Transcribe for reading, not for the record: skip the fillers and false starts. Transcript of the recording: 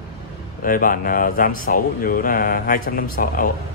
Đây bản RAM 6 bộ nhớ là 256.